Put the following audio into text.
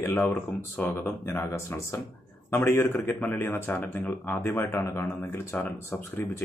എല്ലാവർക്കും സ്വാഗതം. ഞാൻ ആകാശ് നെൽസൺ. നമ്മുടെ ഈ ഒരു ക്രിക്കറ്റ് മലയാളി എന്ന ചാനൽ നിങ്ങൾ ആദ്യമായിട്ടാണ് കാണുന്നതെങ്കിൽ ചാനൽ സബ്സ്ക്രൈബ്.